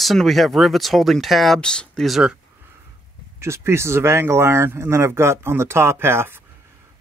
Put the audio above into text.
And we have rivets holding tabs. These are just pieces of angle iron, and then I've got on the top half